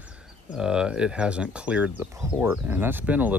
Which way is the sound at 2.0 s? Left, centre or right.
Right.